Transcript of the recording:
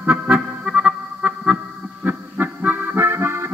(no speech)